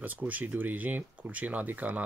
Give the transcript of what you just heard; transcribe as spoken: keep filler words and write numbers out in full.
كلشي d'origine، كلشي ناضي كناضي.